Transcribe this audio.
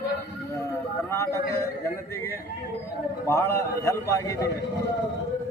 ಕರ್ನಾಟಕ ಜನತೆಗೆ ಬಹಳ ಹೆಲ್ಪ್ ಆಗಿದೆ.